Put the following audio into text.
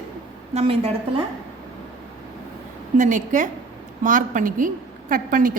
நம்ம இந்த இடத்துல இந்த நெக்கை மார்க் பண்ணிக்கி கட் பண்ணிக்கலாம்.